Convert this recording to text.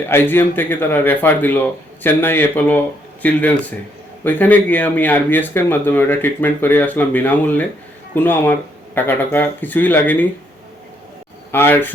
IgM থেকে তারা refer দিল চেন্নাই অ্যাপোলো চিলড্রেন্সে। ওইখানে গিয়ে আমি আরবিএসকের মাধ্যমে ওটা ট্রিটমেন্ট করে আসলাম বিনামূল্যে, কোনো আমার টাকা টাকা কিছুই লাগেনি। আর।